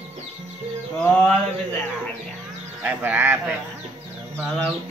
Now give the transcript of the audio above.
Acorda, miserável. Vai pra lá, pé. Falar o